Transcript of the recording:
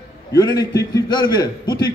Yönelik teklifler ve bu teklifler.